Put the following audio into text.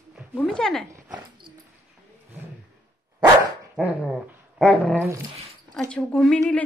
घूमी जाना है? अच्छा, घूमी नहीं ले।